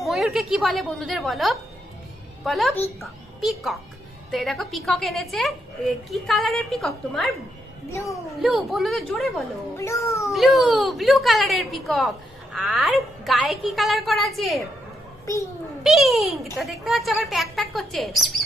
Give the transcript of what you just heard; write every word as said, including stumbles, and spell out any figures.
ময়ূরকে কি বলে বন্ধুদের বলো, বলো। পিকক। পিকক। তো এই দেখো পিকক এনেছে। কি কালারের পিকক তোমার? ব্লু। ব্লু। বন্ধুদের জোরে বলো। Blue. Blue, blue কালারের পিকক। আর গায়ে কি কালার করা আছে? পিঙ্ক। পিঙ্ক। তো দেখতে পাচ্ছ আবার প্যাক প্যাক করছে।